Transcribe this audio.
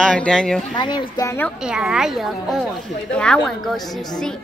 Hi, Daniel. My name is Daniel, and I love orange. And I want to go to see.